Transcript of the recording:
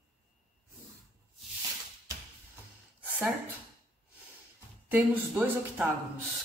Certo? Temos dois octágonos.